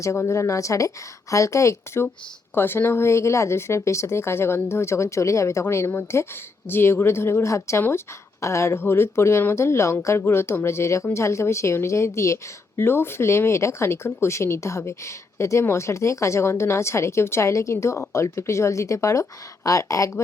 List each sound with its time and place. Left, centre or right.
0.0 s a woman's voice: left